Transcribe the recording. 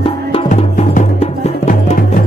(no speech)